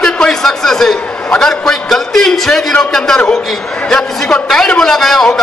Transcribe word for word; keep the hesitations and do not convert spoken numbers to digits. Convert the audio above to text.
कोई शख्स से अगर कोई गलती इन छह दिनों के अंदर होगी या किसी को टाइट बोला गया होगा।